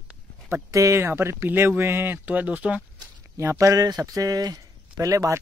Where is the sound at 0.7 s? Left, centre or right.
Right.